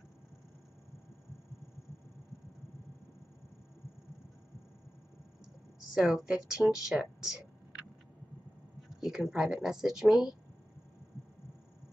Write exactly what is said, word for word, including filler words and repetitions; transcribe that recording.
So fifteen shipped. You can private message me.